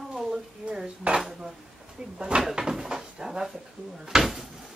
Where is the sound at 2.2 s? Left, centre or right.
Right.